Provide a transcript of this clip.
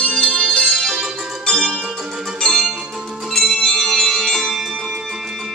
(no speech)